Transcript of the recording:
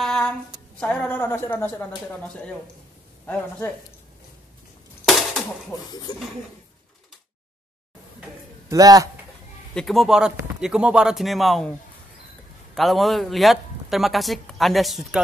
Saya rono rono sik, rono sik, rono sik, rono sik, ayo. Ayo rono sik. Lah, iku mau parodine mau. Kalau mau lihat, terima kasih Anda.